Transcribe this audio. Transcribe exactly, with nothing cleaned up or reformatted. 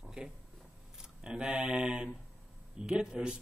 Okay, and then you get a response.